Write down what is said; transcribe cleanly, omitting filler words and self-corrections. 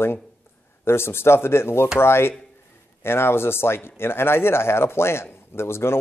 There's some stuff that didn't look right. And I was just like, and I did. I had a plan that was going to